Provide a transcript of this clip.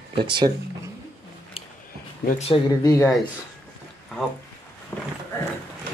Bag চেগ ready guys, আহক।